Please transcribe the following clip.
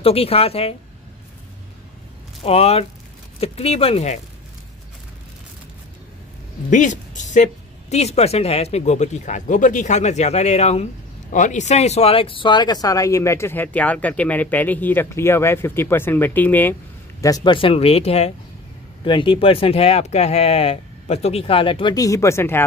पत्तों की खाद है और तकरीबन है 20 से 30% है इसमें गोबर की खाद। गोबर की खाद मैं ज़्यादा ले रहा हूँ और इस तरह ही सारा का सारा ये मैटर है तैयार करके मैंने पहले ही रख लिया हुआ है। 50% मिट्टी में, 10% रेत है, 20% है आपका है पत्तों की खाद है, 20 ही परसेंट है।